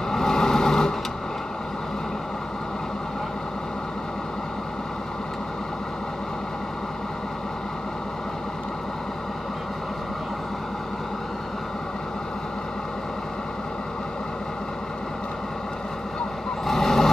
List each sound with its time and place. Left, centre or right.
0.1 s vehicle: centre
16.6 s vehicle: centre